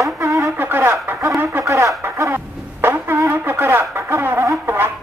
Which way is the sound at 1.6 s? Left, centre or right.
Right.